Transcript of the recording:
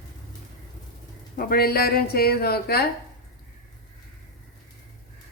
അപ്പോഴെല്ലാവരും ചെയ്ത് നോക്കുക.